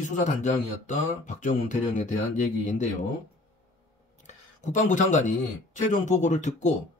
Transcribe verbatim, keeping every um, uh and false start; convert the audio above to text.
수사단장이었던 박정훈 대령에 대한 얘기인데요. 국방부 장관이 최종 보고를 듣고